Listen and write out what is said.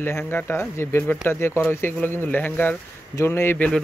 লেহেঙ্গাটা যে ভেলভেটটা দিয়ে করা হয়েছে, এগুলো কিন্তু লেহেঙ্গার জন্য এই ভেলভেট।